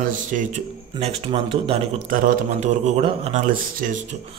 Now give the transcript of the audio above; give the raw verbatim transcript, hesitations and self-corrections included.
చేయొచ్చు. Next month, దానికి తర్వాత మంత్ వరకు కూడా అనాలిసిస్ చేయొచ్చు.